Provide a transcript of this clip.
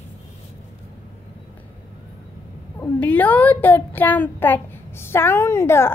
Blow the trumpet, sound the